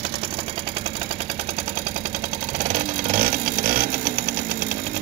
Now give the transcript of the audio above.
(no speech)